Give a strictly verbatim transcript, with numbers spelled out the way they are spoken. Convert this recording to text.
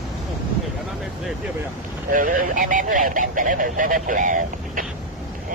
欸，啊，那咩会对袂啊？欸，啊，那尾后动，共咱会选出来。